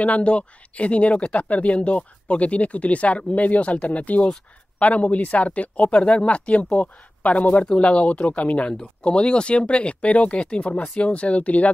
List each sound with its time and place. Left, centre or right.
0.0 s speech: left
6.8 s speech: left
7.6 s speech: left